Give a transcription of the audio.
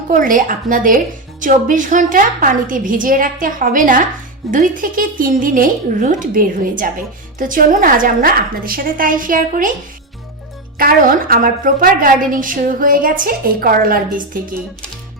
করলে আপনাদের 24 ঘন্টা পানিতে ভিজিয়ে রাখতে হবে না, 2 থেকে 3 দিনেই রুট বের হয়ে যাবে। তো চলুন আজ আমরা আপনাদের সাথে তাই শেয়ার করি, কারণ আমার প্রপার গার্ডেনিং শুরু হয়ে গেছে এই করলার বীজ থেকেই।